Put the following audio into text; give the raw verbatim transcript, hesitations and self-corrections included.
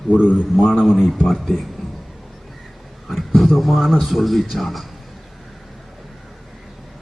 ஒரு மாணவனை பார்த்தேன். அற்புதமான சொல்வீச்சாளர்.